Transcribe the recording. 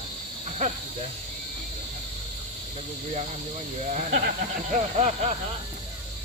Sudah. Ada guguyangan cuma juga.